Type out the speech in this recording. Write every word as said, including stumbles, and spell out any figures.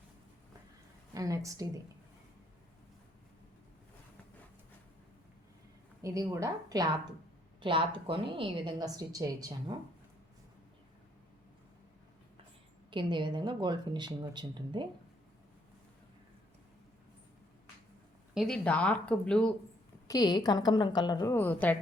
And next ఇది ఇది కూడా క్లాత్ క్లాత్ కొని ఈ విధంగా స్టిచ్ చేయించాను. కింద ఈ విధంగా గోల్డ్ ఫినిషింగ్ వచ్చి ఉంటుంది. ఇది డార్క్ బ్లూకి కనకాంబరం కలరు థ్రెడ్.